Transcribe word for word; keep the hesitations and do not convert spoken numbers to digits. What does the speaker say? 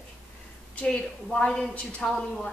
Jade, why didn't you tell anyone?